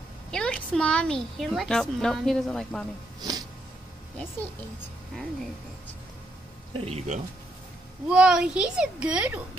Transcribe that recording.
He looks mommy. He looks mommy. Nope, he doesn't like mommy. Yes, he is. There you go. Whoa, he's a good.